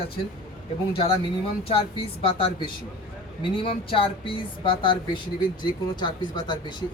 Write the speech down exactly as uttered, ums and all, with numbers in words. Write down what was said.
আছেন এবং যারা মিনিমাম চার পিস বা তার বেশি, মিনিমাম চার পিস বা তার বেশি নেবেন, যে কোনো চার পিস বা তার বেশি।